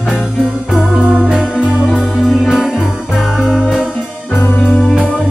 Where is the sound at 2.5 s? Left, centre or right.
Centre.